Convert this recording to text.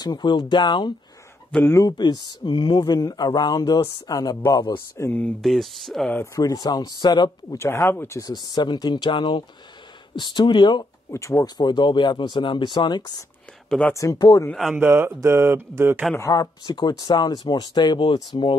Wheel down, the loop is moving around us and above us in this 3D sound setup, which I have, which is a 17-channel studio, which works for Dolby Atmos and Ambisonics. But that's important. And the kind of harpsichord sound is more stable. It's more